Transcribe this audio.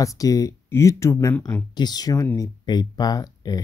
Parce que YouTube même en question ne paye pas.